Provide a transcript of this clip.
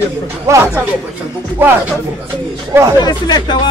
What? What? What? Selector.